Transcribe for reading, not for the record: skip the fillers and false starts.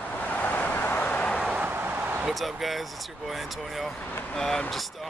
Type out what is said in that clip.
What's up, guys? It's your boy Antonio. I'm just